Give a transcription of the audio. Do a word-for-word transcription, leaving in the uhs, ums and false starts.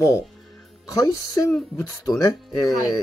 も、海鮮物とね、えーはい。